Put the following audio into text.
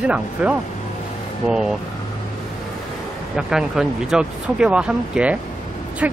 않고요. 뭐 약간 그런 유적 소개와 함께.